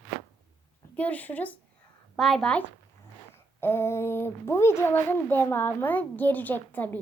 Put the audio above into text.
Görüşürüz. Bay bay. Bu videoların devamı gelecek tabii.